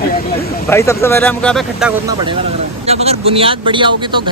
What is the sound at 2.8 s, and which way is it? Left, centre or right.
Speech, centre.